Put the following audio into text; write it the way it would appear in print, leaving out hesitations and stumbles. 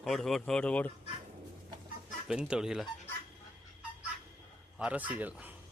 ஓடு ஓடு ஓடு ஓடு. பெண் தொழில அரசியல்.